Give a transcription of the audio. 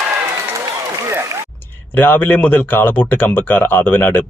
രാവിലെ മുതൽ കാളപൂട്ട് കമ്പക്കാർ ആതവനാട്